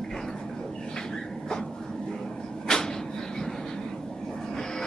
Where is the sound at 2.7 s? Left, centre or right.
Centre.